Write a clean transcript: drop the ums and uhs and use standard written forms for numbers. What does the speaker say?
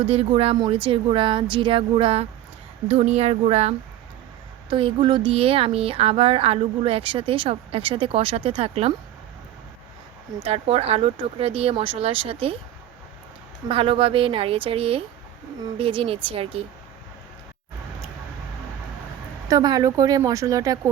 হলুদের গুঁড়া, মরিচের গুঁড়া, জিরা গুঁড়া, ধনিয়ার গুঁড়া, তো এগুলো দিয়ে আমি আবার আলুগুলো একসাথে সব একসাথে কষাতে থাকলাম। তারপর আলুর টুকরা দিয়ে মশলার সাথে ভালোভাবে নাড়িয়ে চাড়িয়ে ভেজে নিচ্ছি আর কি। তো ভালো করে মশলাটা।